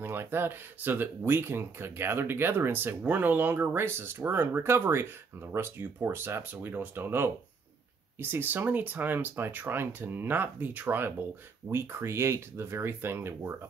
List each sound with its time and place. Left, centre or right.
0.0 s speech: right